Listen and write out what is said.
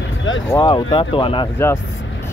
Wow, that one has just.